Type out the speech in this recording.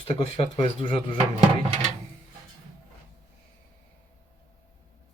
Tego światła jest dużo, dużo mniej.